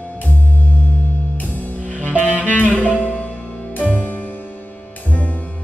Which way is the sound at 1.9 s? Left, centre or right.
Right.